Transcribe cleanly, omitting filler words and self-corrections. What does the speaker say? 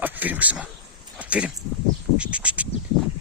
Aferin kızıma. Aferin.